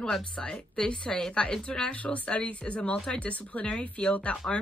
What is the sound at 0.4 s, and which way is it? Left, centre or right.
A woman's voice, left.